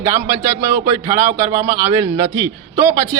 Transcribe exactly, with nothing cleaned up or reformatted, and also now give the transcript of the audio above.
ગ્રામ પંચાયતમાં એવો કોઈ ઠરાવ કરવામાં આવેલ નથી, તો પછી.